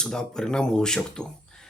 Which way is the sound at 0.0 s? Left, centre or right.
Centre.